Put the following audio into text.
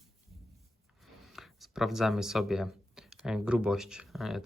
Sprawdzamy sobie grubość.